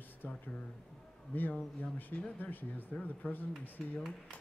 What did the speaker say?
Dr. Miyo Yamashita. There she is there, the president and CEO.